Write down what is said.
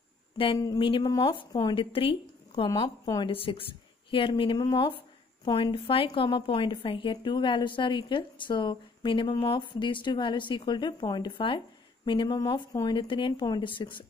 Then minimum of 0.3 comma 0.6. Here minimum of 0.5 comma 0.5. Here two values are equal, so minimum of these two values equal to 0.5. Minimum of 0.3 and 0.6.